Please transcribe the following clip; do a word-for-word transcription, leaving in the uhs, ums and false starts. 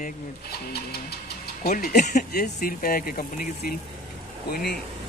एक मिनट खोल खोल लीजिए, ये सील पैक है, कंपनी की सील कोई नहीं।